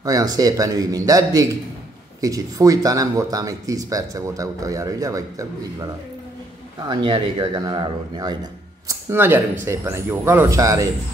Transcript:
Olyan szépen ülj, mint eddig. Kicsit fújtál, nem voltál még 10 perce volt utoljára, ugye? Vagy több, így valahogy. Annyi elég regenerálódni, ajde. Na gyerünk szépen egy jó galocsárét.